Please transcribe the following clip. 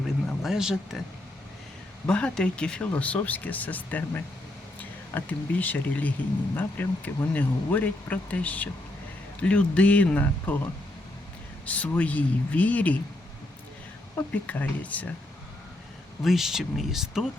Ви належите. Багато які філософські системи, а тим більше релігійні напрямки, вони говорять про те, що людина по своїй вірі опікається вищими істотами.